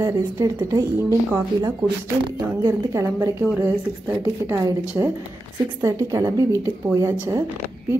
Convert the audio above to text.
Rest எடுத்துகிட்டு evening காஃபிலாம் குடிச்சிட்டு அங்கேருந்து கிளம்புறக்கே ஒரு 6:30 கிட்ட ஆயிடுச்சு. 6:30 கிளம்பி வீட்டுக்கு போயாச்சு.